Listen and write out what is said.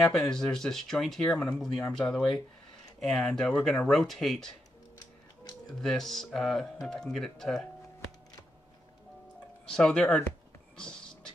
Happen is there's this joint here. I'm going to move the arms out of the way, and we're going to rotate this, if I can get it to. So there are